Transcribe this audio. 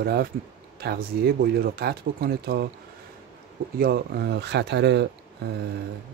رفت، تغذیه بویلر رو قطع بکنه تا یا خطر.